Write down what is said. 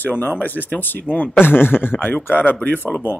Não, mas vocês têm um segundo. Aí o cara abriu e falou, bom,